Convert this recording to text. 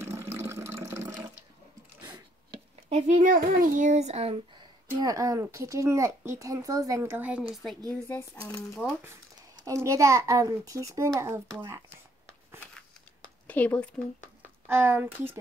If you don't want to use your kitchen utensils, then go ahead and just like use this bowl and get a teaspoon of borax. Tablespoon. Teaspoon.